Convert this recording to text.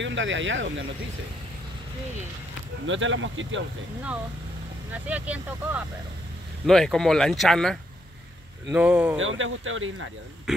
Oriunda de allá, donde nos dice. Sí. ¿No es de la Mosquitia usted? No, nací aquí en Tocoa, pero... No, es como lanchana. No. ¿De dónde es usted originaria?